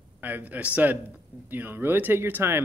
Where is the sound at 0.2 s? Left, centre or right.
Right.